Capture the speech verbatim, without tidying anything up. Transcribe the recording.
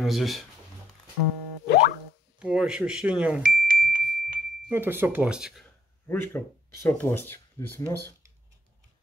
Здесь по ощущениям, ну, это все пластик. Ручка, все пластик. Здесь у нас.